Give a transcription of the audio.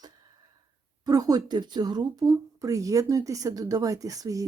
Проходьте в цю групу, приєднуйтеся, додавайте свої.